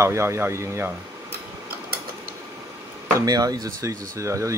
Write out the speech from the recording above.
要，一定要。这没有一直吃一直吃啊，就是。